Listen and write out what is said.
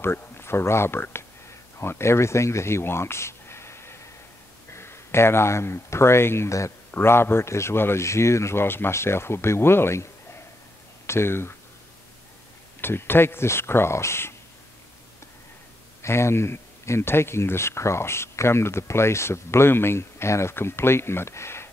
For Robert on everything that he wants. And I'm praying that Robert, as well as you and as well as myself, will be willing to take this cross, and in taking this cross, come to the place of blooming and of completement.